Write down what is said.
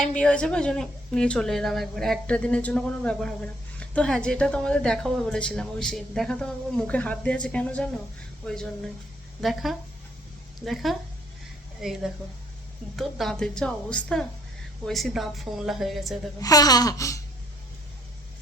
Time বিয়ে হয়ে যাবে, ওই জন্য নিয়ে চলে এলাম একবার, একটা দিনের জন্য কোনো ব্যাপার হবে না। তো হ্যাঁ, যেটা তোমাদের দেখাবো বলেছিলাম ঐশী, দেখা তো, আমার মুখে হাত দিয়ে আছে কেন জানো? ওই জন্যই। দেখা দেখা, এই দেখো তোর দাঁতের যা অবস্থা, ঐশী দাঁত ফোংলা হয়ে গেছে দেখো।